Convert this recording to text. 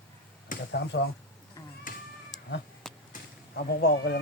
อาจจะ32 อ่า 36บอกกันเลย